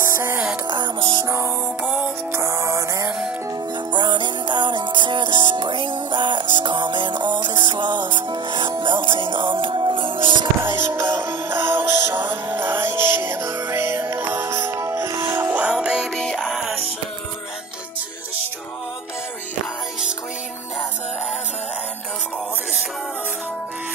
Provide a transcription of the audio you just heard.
Said I'm a snowball running, running down into the spring that's coming. All this love melting under blue skies, belting out sunlight, shimmering love. Well, baby, I surrender to the strawberry ice cream. Never ever end of all this love.